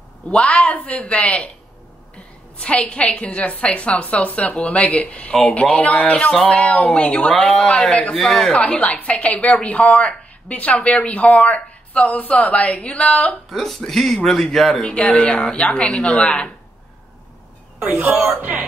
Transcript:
Why is it that Tay-K can just take something so simple and make it a raw ass song? Sound weak. You would think somebody make a song called he like Tay-K very hard, bitch I'm very hard, so so like, you know. This, he really got it. He got it, y'all. Y'all can't even lie. Very hard.